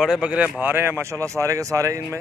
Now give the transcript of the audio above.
बड़े बकरे भारे हैं माशाल्लाह सारे के सारे। इनमें।